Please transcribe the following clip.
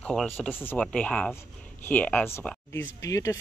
Called. So this is what they have here as well. These beautiful.